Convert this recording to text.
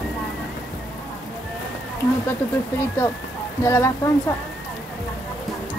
Il mio piatto preferito della vacanza.